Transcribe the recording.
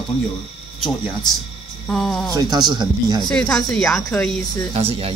朋友做牙齿。哦，所以他是很厉害的。所以他是牙科医师。他是牙。